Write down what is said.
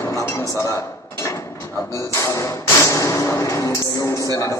আপনি ছাড়া আপনি স্যার কি লেগে উঠছেন এটা।